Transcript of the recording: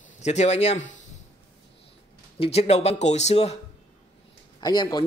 Giới thiệu anh em những chiếc đầu băng cối xưa. Anh em có.